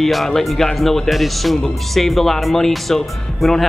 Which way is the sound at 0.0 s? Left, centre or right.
Centre.